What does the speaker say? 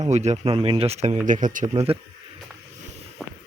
ওই যে আপনার মেইন রাস্তা আমি দেখাচ্ছি আপনাদের।